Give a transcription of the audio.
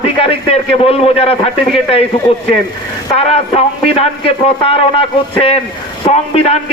আধিকারিকদেরকে বলবো, যারা সার্টিফিকেটটা ইস্যু করছেন, তারা সংবিধানকে প্রতারণা করছেন, সংবিধানকে।